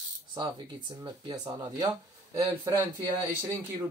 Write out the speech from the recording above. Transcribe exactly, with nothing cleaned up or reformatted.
صافي كيتسمى pièce ناضيه. ال frein فيها عشرين كيلو.